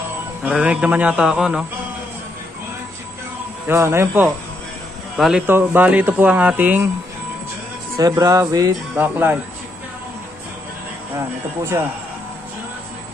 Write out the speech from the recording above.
Narinig naman yata ako, no? Yan, ayun po. Bali ito po ang ating zebra with backlight. Yan, ito po siya.